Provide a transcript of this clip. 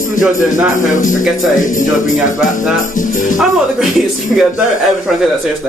Enjoy doing that. I guess I enjoy bringing you guys back that. I'm not the greatest singer, don't ever try and take that seriously.